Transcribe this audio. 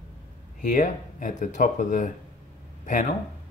Here at the top of the panel,